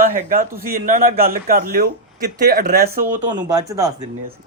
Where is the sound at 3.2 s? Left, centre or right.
Centre.